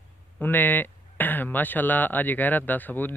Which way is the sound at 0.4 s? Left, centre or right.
Left.